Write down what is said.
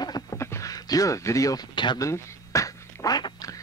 Do you have a video, Captain? What?